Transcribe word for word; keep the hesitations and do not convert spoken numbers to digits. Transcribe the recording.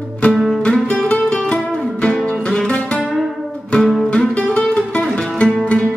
(no speech)